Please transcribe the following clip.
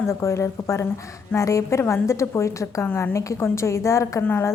அந்த கோயில் இருக்குது பாருங்கள். நிறைய பேர் வந்துட்டு போயிட்டுருக்காங்க. அன்றைக்கி கொஞ்சம் இதாக இருக்கிறனால.